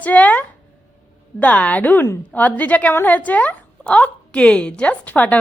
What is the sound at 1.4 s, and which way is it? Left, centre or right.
A woman's voice, left.